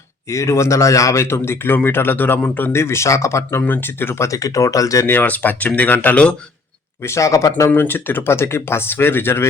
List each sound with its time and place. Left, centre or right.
0.3 s speech: left
2.7 s speech: left
3.6 s speech: left
5.0 s speech: left
7.0 s speech: left
7.7 s speech: left